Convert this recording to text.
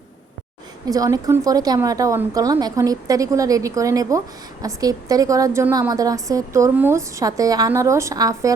এই যে অনেকক্ষণ পরে ক্যামেরাটা অন করলাম, এখন ইফতারিগুলো রেডি করে নেব। আজকে ইফতারি করার জন্য আমাদের আছে তরমুজ, সাথে আনারস, আপেল।